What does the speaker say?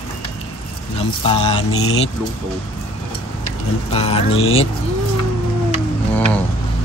น้ำปลานิด ลุงตู่ น้ำปลานิด